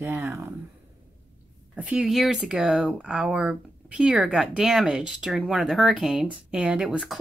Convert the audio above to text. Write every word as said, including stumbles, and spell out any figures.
Down. A few years ago, our pier got damaged during one of the hurricanes, and it was